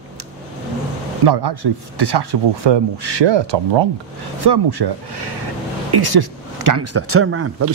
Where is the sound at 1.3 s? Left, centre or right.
Right.